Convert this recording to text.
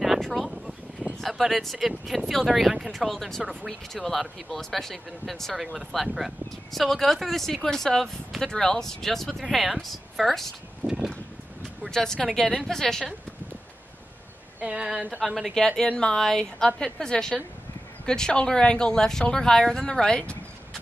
Natural, but it can feel very uncontrolled and sort of weak to a lot of people, especially if you've been serving with a flat grip. So we'll go through the sequence of the drills just with your hands first. We're just going to get in position, and I'm going to get in my up hit position. Good shoulder angle, left shoulder higher than the right.